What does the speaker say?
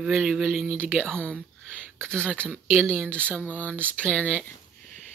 Really, really need to get home, because there's like some aliens or somewhere on this planet.